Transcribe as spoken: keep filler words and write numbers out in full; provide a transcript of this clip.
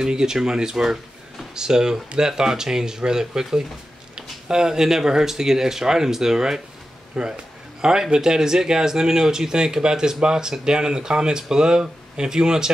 And you get your money's worth. So that thought changed rather quickly. Uh, it never hurts to get extra items though, right? Right. All right, but that is it, guys. Let me know what you think about this box down in the comments below. And if you wanna check